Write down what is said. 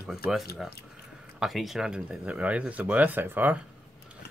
It's worse than that. I can eat I didn't think that really. It's the worst so far.